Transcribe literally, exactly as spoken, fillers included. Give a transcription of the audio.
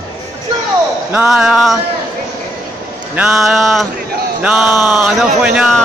Nada. Nada. No, no fue nada.